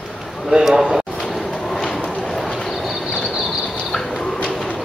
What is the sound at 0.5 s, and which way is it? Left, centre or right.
Speech, centre.